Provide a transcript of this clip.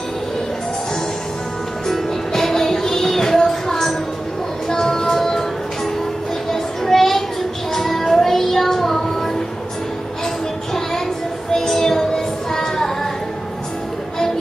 And then a hero comes along with the strength to carry on, and you can't feel the sun. And